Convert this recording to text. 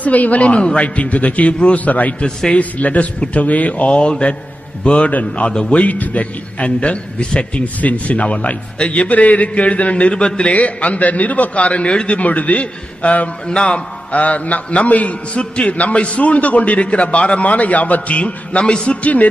వేయవలెను. Writing to the Hebrews, the writer says, "Let us put away all that burden or the weight that and the besetting sins in our life." எபிரேயருக்கு எழுதின நிருபத்திலே அந்த நிருபக்காரன் எழுதும் பொழுது நாம் நம்மை சுற்றி நம்மை சூழ்ந்து கொண்டிருக்கிற பாரமான யாவற்றையும் நம்மை சுற்றி.